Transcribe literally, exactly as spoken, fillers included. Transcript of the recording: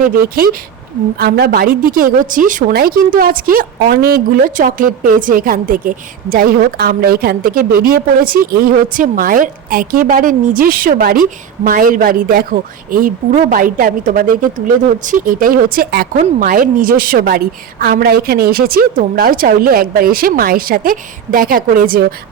রেখেই আমরা বাড়ির দিকে এগোচ্ছি। সোনাই কিন্তু আজকে অনেকগুলো চকলেট পেয়েছে এখান থেকে। যাই হোক, আমরা এখান থেকে বেরিয়ে পড়েছি। এই হচ্ছে মায়ের একেবারে নিজস্ব বাড়ি, মায়ের বাড়ি। দেখো, এই পুরো বাড়িটা আমি তোমাদেরকে তুলে ধরছি। এটাই হচ্ছে এখন মায়ের নিজস্ব বাড়ি। আমরা এখানে এসেছি, তোমরাও চাইলে একবার এসে মায়ের সাথে দেখা করে যেও।